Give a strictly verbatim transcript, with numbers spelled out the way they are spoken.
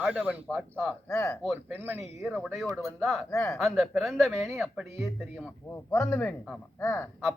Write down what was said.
ஆடவன் பார்த்தால் ஒரு பெண்மணி ஈர உடையோடு வந்தால் அந்த பிறந்த மேனி அப்படியே தெரியுமா? ஓ, பிறந்த மேனி. ஆமா. ஆ.